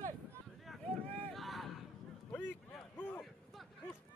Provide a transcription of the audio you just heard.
Ой, ну!